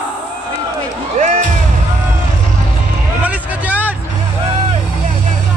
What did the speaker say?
Umalis ka dyan!